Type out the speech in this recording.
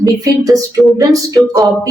Befit the students to copy.